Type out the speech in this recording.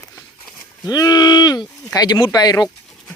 ใครจะมุดไปรก